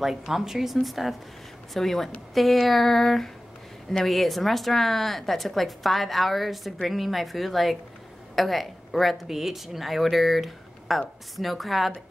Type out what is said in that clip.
Like palm trees and stuff. So we went there, and then we ate at some restaurant that took like 5 hours to bring me my food. Like, okay, we're at the beach, and I ordered, oh, snow crab.